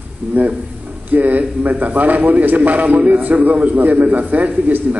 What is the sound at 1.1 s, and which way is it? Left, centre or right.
A man's voice, right.